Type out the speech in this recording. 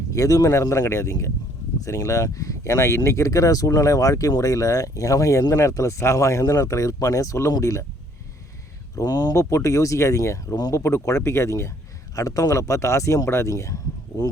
எதுவுமே நிரந்தரம் கிடையாது இங்கே, சரிங்களா? ஏன்னா இன்றைக்கி இருக்கிற சூழ்நிலை வாழ்க்கை முறையில் எவன் எந்த நேரத்தில் சாவான், எந்த நேரத்தில் இருப்பானே சொல்ல முடியல. ரொம்ப போட்டு யோசிக்காதீங்க, ரொம்ப போட்டு குழப்பிக்காதீங்க, அடுத்தவங்களை பார்த்து ஆசையும் படாதீங்க.